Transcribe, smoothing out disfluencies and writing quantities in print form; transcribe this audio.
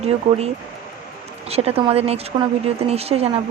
করি, সেটা তোমাদের নেক্সট কোনো ভিডিওতে নিশ্চয়ই জানাবো।